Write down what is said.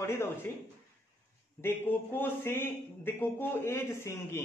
ପଢ଼ି ଦଉଛି। The cuckoo is singing.